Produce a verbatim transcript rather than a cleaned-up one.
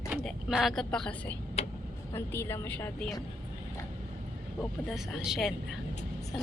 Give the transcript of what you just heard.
Hindi, maaga pa kasi. Unti lang masyado yung pupunta sa hacienda.